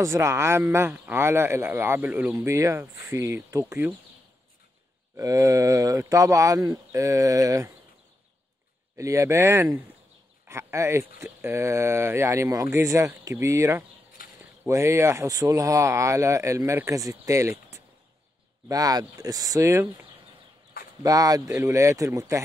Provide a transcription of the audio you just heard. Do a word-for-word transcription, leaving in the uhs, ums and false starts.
نظرة عامة على الألعاب الأولمبية في طوكيو. آه، طبعا آه، اليابان حققت آه، يعني معجزة كبيرة، وهي حصولها على المركز الثالث بعد الصين، بعد الولايات المتحدة.